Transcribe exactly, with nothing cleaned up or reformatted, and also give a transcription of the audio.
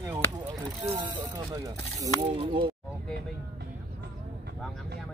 Ngô ngô. Ok Minh. Vào ngắm đi em.